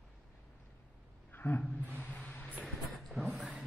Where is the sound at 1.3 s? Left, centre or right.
Left.